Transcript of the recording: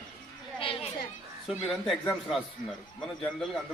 So మీరంతా exams రాస్తున్నారు. మనం జనరల్గా అందరూ.